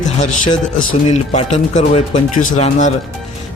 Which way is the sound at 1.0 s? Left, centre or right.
Left.